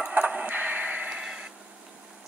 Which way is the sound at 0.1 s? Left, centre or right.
Right.